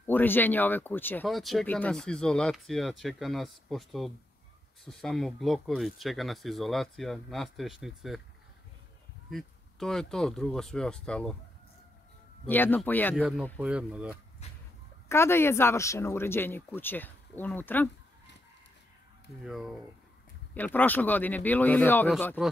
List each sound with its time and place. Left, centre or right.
0.0 s speech: centre
9.3 s speech: centre
12.4 s speech: centre
13.6 s speech: centre
14.4 s a sound: left
15.0 s speech: centre
19.4 s speech: centre